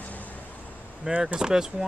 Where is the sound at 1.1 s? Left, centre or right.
Centre.